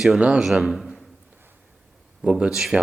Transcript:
Misjonarzem wobec świata.